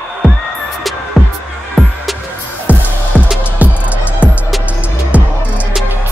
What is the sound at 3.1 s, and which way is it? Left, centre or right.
Music, left.